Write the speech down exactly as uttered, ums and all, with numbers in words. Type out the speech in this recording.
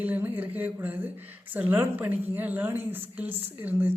இல்லைன்னு இருக்கவே கூடாது. ஸோ லேர்ன் பண்ணிக்கிங்க. லேர்னிங் ஸ்கில்ஸ் இருந்துச்சு.